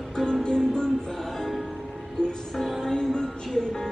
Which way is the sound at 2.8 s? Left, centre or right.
Left.